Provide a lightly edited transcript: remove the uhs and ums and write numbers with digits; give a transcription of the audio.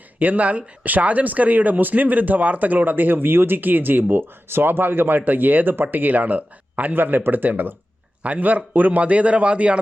എന്നാൽ ഷാജൻ സ്കറിയയുടെ മുസ്ലിം വിരുദ്ധ വാർത്തകളോട് അദ്ദേഹം വിയോജിക്കുകയും ചെയ്യുമ്പോൾ സ്വാഭാവികമായിട്ട് ഏത് പട്ടികയിലാണ് അൻവറിനെ പെടുത്തേണ്ടത്? അൻവർ ഒരു മതേതരവാദിയാണ്.